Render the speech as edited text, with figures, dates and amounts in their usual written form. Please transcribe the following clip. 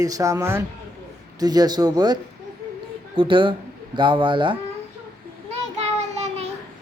सामान तुझ्यासोबत कुठं? गावाला? नाही, गावाला नाही.